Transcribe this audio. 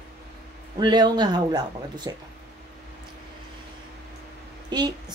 Un león enjaulado, para que tú sepas. Y